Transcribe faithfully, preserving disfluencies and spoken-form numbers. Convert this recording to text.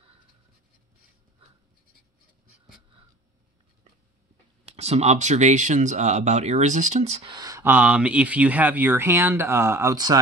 Some observations uh, about air resistance. Um, if you have your hand uh, outside